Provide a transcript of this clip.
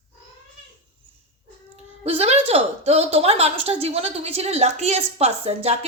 বুঝতে পেরেছো তো? তোমার মানুষটার জীবনে তুমি ছিলে লাকিয়েস্ট পার্সন, যাকে